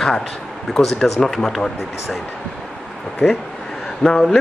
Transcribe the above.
Heart, because it does not matter what they decide. Okay? Now, let